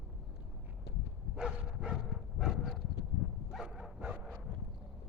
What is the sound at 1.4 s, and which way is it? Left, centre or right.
Dog, centre.